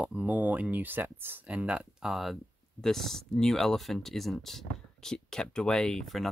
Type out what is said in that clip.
More in new sets, and that this new elephant isn't kept away for another.